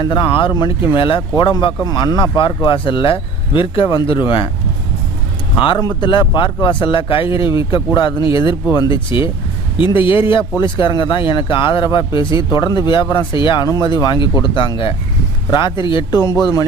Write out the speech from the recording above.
சாயந்தரம் 6 மணிக்கு மேலே கோடம்பாக்கம் அண்ணா பார்க் வாசலில் விற்க வந்துடுவேன். ஆரம்பத்தில் பார்க் வாசலில் காய்கறி விற்கக்கூடாதுன்னு எதிர்ப்பு வந்துச்சு. இந்த ஏரியா போலீஸ்காரங்க தான் எனக்கு ஆதரவாக பேசி தொடர்ந்து வியாபாரம் செய்ய அனுமதி வாங்கி கொடுத்தாங்க. ராத்திரி 8-9 மணி.